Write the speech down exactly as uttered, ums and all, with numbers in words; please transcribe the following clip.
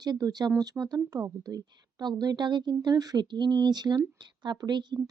দু চামচ মতন টক দই। টক দইটাকে কিন্তু আমি ফেটিয়ে নিয়েছিলাম, তারপরেই কিন্তু।